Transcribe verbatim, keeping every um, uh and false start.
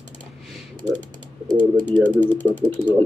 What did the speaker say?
Orada bir yerde zıplatma tuzağı.